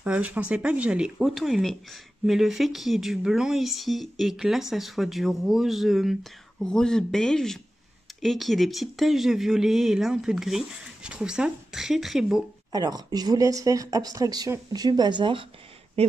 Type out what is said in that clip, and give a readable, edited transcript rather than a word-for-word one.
Je pensais pas que j'allais autant aimer, mais le fait qu'il y ait du blanc ici et que là ça soit du rose, rose beige et qu'il y ait des petites taches de violet et là un peu de gris, je trouve ça très très beau. Alors, je vous laisse faire abstraction du bazar. Mais